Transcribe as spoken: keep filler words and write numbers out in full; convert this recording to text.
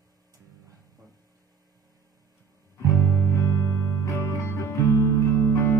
One.